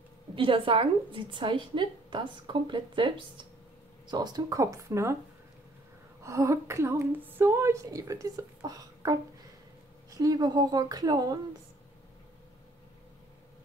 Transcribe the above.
Wieder sagen, sie zeichnet das komplett selbst. So aus dem Kopf, ne? Oh, Clowns. So, ich liebe diese... Oh Gott. Ich liebe Horror-Clowns.